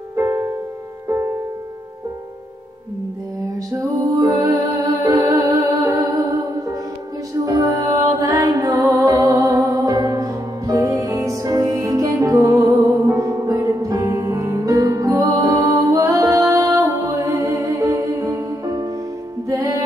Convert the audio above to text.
There's a world I know, place we can go where the pain will go away. There.